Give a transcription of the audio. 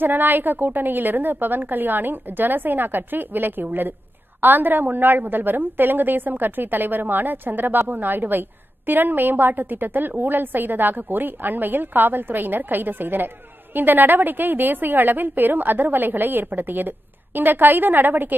ஜனநாயக கூட்டணியிலிருந்து பவன் கல்யாணின் ஜனசேனா கட்சி விலகியுள்ளது. ஆந்திர முன்னாள் முதல்வரும் தெலுங்கு தேசம் கட்சி தலைவருமான சந்திரபாபு நாயுடுவை திறன் மேம்பாட்டு திட்டத்தில் ஊழல் செய்ததாக கூறி அண்மையில் காவல்துறையினர் கைது செய்தனர். இந்த நடவடிக்கை தேசிய அளவில் பெரும் அதிர்வலைகளை ஏற்படுத்தியது. இந்த கைது நடவடிக்கை.